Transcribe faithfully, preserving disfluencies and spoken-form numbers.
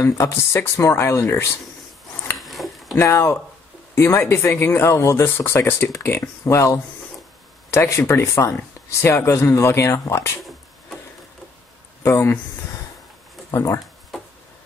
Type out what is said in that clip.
Up to six more islanders. Now, you might be thinking, oh, well, this looks like a stupid game. Well, it's actually pretty fun. See how it goes into the volcano? Watch. Boom. One more.